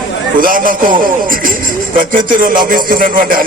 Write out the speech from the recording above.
ఉదాహరణకు ప్రకృతిలో లభిస్తున్నటువంటి.